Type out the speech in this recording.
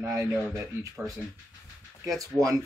I know that each person gets one.